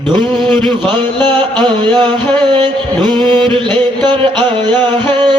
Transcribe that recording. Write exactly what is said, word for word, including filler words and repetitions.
नूर वाला आया है, नूर लेकर आया है।